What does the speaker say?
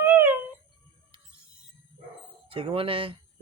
ചിക്കുമോനെ.